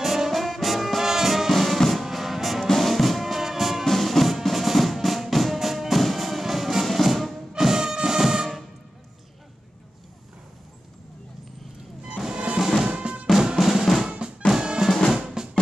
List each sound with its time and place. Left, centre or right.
0.0 s brass instrument: centre
1.0 s music: centre
3.8 s music: centre
7.5 s music: centre
12.5 s music: centre
12.8 s drum: right
13.6 s drum: centre
14.5 s music: centre
15.1 s drum: centre